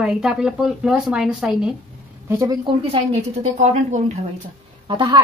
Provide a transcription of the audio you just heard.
इथं आपल्याला plus minus sine आहे, त्याच्यापैकी कोणती साईन घ्यायची तर ते क्वाड्रंट वरून ठरवायचं. आता हा.